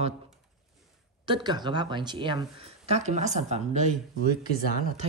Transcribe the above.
Tất cả các bác và anh chị em các cái mã sản phẩm đây với cái giá là.